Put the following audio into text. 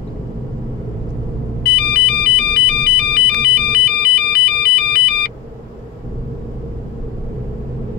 (no speech)